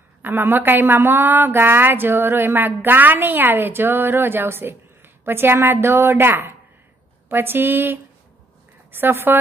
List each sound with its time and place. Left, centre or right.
0.2 s a woman's voice: right